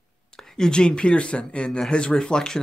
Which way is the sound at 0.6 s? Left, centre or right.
Left.